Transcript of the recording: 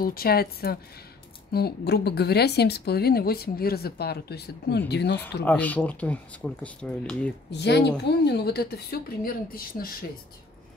Получается, ну, грубо говоря, 7,5-8 лир за пару. То есть, ну, 90 рублей. А шорты сколько стоили? И Я не помню, но вот это все примерно тысяч на 6.